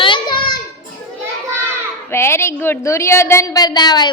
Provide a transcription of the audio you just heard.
Very good, Duryodhan પર દાવ આવ્યો.